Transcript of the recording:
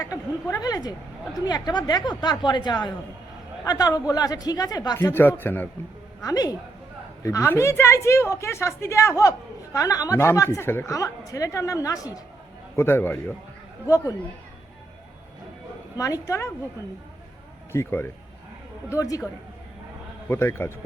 একটা ভুল করে ফেলেছে, তো তুমি একটাবার দেখো, তারপরে যা হয় হবে। আর তারপর বললো আচ্ছা ঠিক আছে। বাচ্চা দুটো। কি চাচ্ছেন এখন? আমি আমি এই বিষয়ে? চাইছি ওকে শাস্তি দেওয়া হোক, কারণ আমাদের নাম কি ছেলেটার? বাচ্চা আমার ছেলেটার নাম নাসির। কোথায় বাড়ি ওর? গোকর্ণী, মানিকতলা গোকর্ণী। কি করে? দর্জি করে। কোথায় কাজ করে?